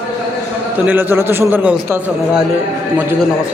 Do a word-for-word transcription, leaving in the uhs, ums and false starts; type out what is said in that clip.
তো নীলাচলে তো সুন্দর ব্যবস্থা আছে, ওনারা আইলে মসজিদে নামাজ।